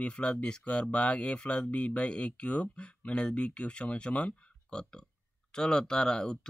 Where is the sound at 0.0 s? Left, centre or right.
Left.